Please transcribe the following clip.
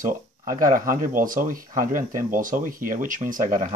So I got 100 volts over 110 volts over here, which means I got